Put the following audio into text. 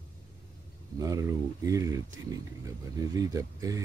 Naru irti, niin kylläpä ne siitä ei.